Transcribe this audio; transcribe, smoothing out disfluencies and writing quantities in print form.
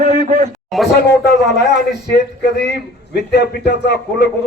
गोष्ट मसनोटा झालाय आणि शेतकरी विद्यापीठाचा कुलगुरू.